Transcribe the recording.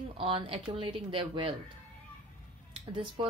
On accumulating their wealth. This